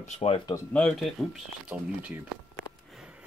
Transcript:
Wife doesn't notice. Oops, it's on YouTube.